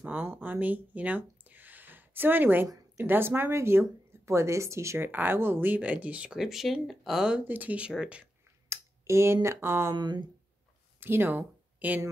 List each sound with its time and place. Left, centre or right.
0.0 s speech: right
6.3 s speech: centre
7.3 s speech: right
8.6 s speech: right
9.9 s speech: right
11.0 s speech: right